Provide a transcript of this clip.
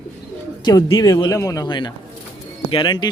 কেউ দিবে বলে মনে হয় না। গ্যারান্টি।